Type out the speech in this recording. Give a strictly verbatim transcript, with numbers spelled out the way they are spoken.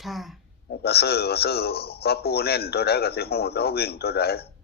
ค่ะ ก็ซื้อก็ซื้อว่าปูเน้นตัวใดก็สิฮู้ตัววิ่งตัวใด